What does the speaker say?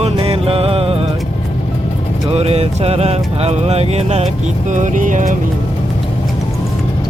মনে লয়, তোরে ছাড়া ভাল লাগে না, কি করি আমি।